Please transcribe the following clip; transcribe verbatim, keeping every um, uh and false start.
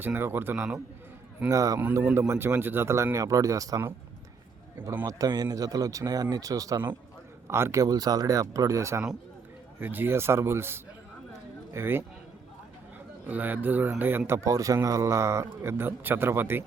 చిన్నగా కోరుతున్నాను. ఇంకా ముందు ముందు మంచి మంచి జతలన్నీ అప్లోడ్ చేస్తాను. ఇప్పుడు మొత్తం ఎన్ని జతలు వచ్చినాయో అన్నీ చూస్తాను. RK bulls already upload చేశాను. ఇది జిఎస్ఆర్ బుల్స్. ఇవి ఇలా ఎద్దు చూడండి, ఎంత పౌరుషంగా గల ఎద్దు ఛత్రపతి.